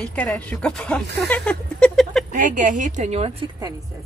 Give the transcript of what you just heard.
Így keressük a partot. Reggel 7-től 8-ig teniszezünk.